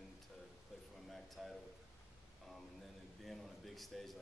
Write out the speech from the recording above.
To play for a MAC title, and then being on a big stage.